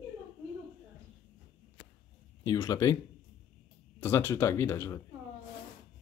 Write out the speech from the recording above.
I już lepiej? To znaczy tak, widać, że lepiej.